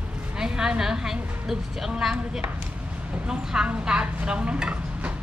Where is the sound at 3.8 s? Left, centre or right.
Centre.